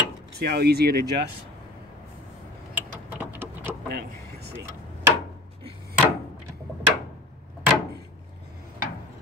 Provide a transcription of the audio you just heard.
See how easy it adjusts? Now, let's see.